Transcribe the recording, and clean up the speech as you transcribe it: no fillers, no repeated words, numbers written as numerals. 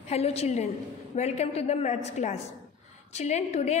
Hello children, welcome to the maths class. Children, today